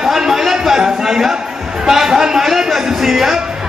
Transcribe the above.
8,000หมายเลข84ครับ8,000หมายเลข84ครับ